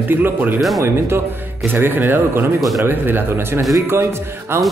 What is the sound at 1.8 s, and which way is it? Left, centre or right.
A man's voice, right.